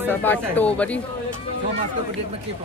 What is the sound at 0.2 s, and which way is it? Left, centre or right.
Speech, centre.